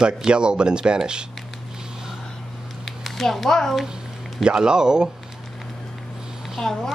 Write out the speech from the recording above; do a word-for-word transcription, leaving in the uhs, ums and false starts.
Like yellow, but in Spanish. Yellow. Yellow. Hello.